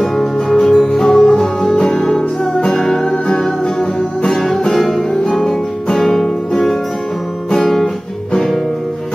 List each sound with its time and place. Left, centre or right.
0.0 s music: centre
7.5 s guitar: centre